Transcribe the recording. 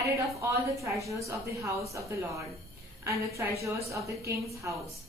Carried off all the treasures of the house of the Lord, and the treasures of the king's house.